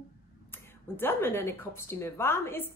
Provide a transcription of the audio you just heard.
Und dann, wenn deine Kopfstimme warm ist,